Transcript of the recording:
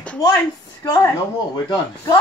Once. Go ahead. No more. We're done. Go.